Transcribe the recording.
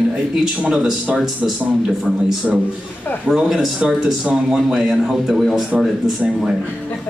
Each one of us starts the song differently, so we're all going to start this song one way and hope that we all start it the same way.